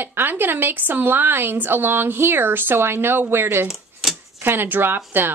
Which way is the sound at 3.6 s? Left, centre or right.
Centre.